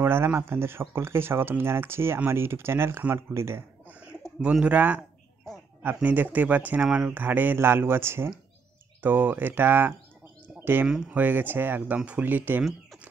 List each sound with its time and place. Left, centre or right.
0.0 s speech: right
4.4 s speech: centre
6.0 s speech: right
10.9 s speech: centre
11.1 s speech: right